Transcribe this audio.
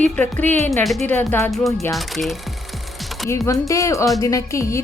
ಈ ಪ್ರಕ್ರಿಯೆ ನಡೆದಿರೋದಾದರೂ ಯಾಕೆ? ಈ ಒಂದೇ ದಿನಕ್ಕೆ ಈ